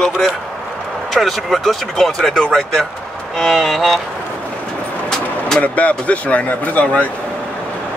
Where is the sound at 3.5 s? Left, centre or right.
Centre.